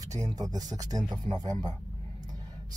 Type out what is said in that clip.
15th or the 16th of November.